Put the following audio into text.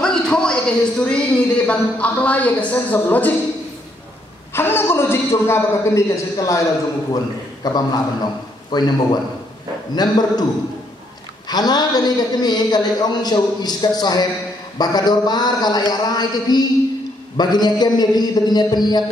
Bagi tho ya ke history ni de ban apply ya ke sense of logic. Hang ko logic jong ka ba ka kene kan sekalai la jong kun ka bam la ban long. Point number 1. Number 2. Hana kani ka kemi kali ong syau iskat saheb baka dorbar kala yara itu pi baginya kem ya pi baginya peniat.